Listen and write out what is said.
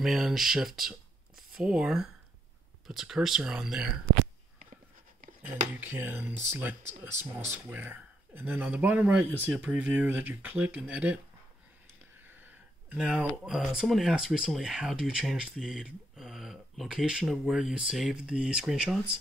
Command Shift 4 puts a cursor on there, and you can select a small square. And then on the bottom right, you'll see a preview that you click and edit. Now, someone asked recently, how do you change the location of where you save the screenshots?